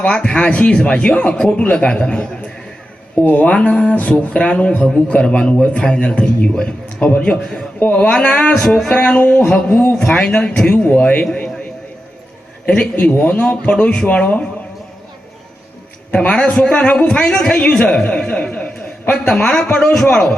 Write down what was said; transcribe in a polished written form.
વાત હાચી છે પાછી હો, ખોટું લગાતા નહીં. ઓવાના છોકરાનું હગું કરવાનું હોય, ફાઇનલ થઈ ગયું હોય, ખબર છે? ઓવાના છોકરાનું હગું ફાઇનલ થયું હોય એટલે ઈવોનો પડોશવાળો, તમારા છોકરાનું હગું ફાઇનલ થઈ ગયું છે, પણ તમારા પડોશવાળો.